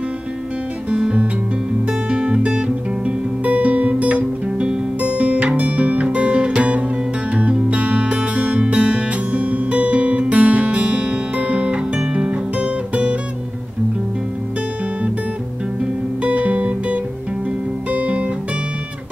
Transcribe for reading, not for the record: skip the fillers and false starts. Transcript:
(no speech)